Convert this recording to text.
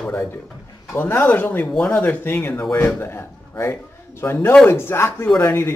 Would I do? Well, now there's only one other thing in the way of the n, right? So I know exactly what I need to